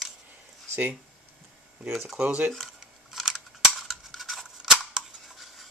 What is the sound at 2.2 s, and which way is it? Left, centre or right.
Speech, right.